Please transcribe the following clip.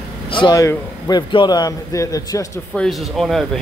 So we've got the chest of freezers on over